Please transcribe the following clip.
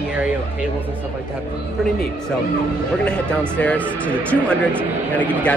Area with tables and stuff like that. Pretty neat. So we're gonna head downstairs to the 200s. I'm gonna give you guys